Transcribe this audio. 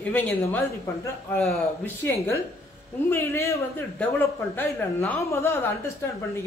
இவங்க இந்த மாதிரி பண்ணுற விஷயங்கள் உண்மையிலேயே வந்து டெவலப்மெண்ட்டாக இல்லை நாம தான் அதை அண்டர்ஸ்டாண்ட் பண்ணி.